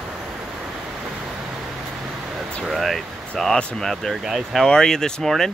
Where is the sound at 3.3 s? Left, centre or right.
Centre.